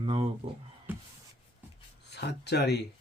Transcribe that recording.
나오고 4짜리.